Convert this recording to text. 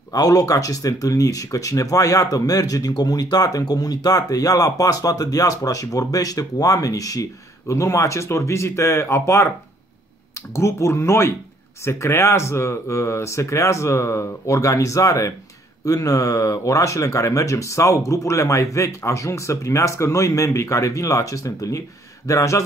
au loc aceste întâlniri și că cineva, iată, merge din comunitate în comunitate, ia la pas toată diaspora și vorbește cu oamenii și în urma acestor vizite apar grupuri noi, se creează organizare în orașele în care mergem sau grupurile mai vechi ajung să primească noi membri care vin la aceste întâlniri, deranjează.